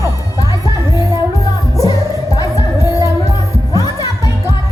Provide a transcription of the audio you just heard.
ตายซะหือแล้วลุลอนตายซะหือแล้วลุลอนเขาจะไปกอด